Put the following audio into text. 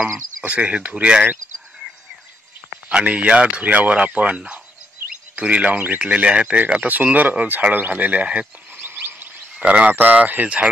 असे हे धुरे आहेत आणि या धुऱ्यावर आपण तुरी लावून घेतलेले आहेत. एक आता सुंदर झाडं झालेले आहेत, कारण आता हे झाड.